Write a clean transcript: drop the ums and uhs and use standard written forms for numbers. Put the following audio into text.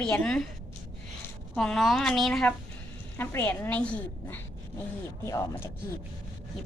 เหรียญ ของน้องอันนี้นะครับ นับเหรียญในหีบนะในหีบที่ออกมาจากหีบ